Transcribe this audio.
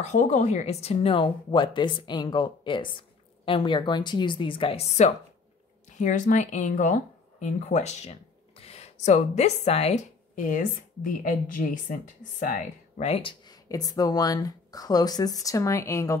Our whole goal here is to know what this angle is, and we are going to use these guys. So here's my angle in question. So this side is the adjacent side, right? It's the one closest to my angle.